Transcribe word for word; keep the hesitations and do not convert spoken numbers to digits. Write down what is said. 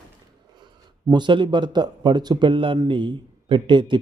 ముసలి భర్త పడుచు పెళ్ళాన్ని పెట్టే.